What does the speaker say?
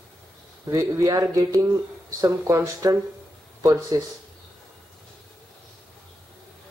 We are getting some constant pulses.